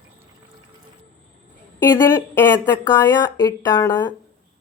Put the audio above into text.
ഇതിൽ ഏത്തക്കായ ഇട്ടാണ്.